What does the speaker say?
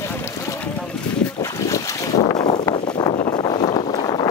(no speech)